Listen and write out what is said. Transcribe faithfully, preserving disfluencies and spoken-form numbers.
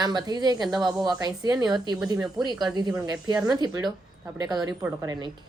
લાંબા થઈ જાય કે દવા બવા કાંઈ છે નહીં હતી, બધી મેં પૂરી કરી દીધી, પણ કાંઈ ફેર નથી પડ્યો. તો આપણે એકાદો રિપોર્ટ કરી નાખી.